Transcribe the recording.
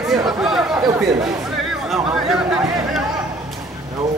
Cadê o Pedro? Não, não é o Pedro não. É o